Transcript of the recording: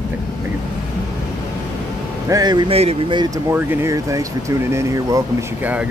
Hey, we made it. We made it to Morgan here. Thanks for tuning in here. Welcome to Chicago.